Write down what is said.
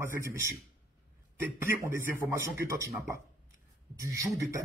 Mademoiselles et messieurs, tes pieds ont des informations que toi tu n'as pas. Du jour de ta